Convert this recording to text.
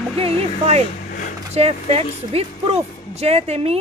मुगे ही फायल चे facts with proof जे तेमी.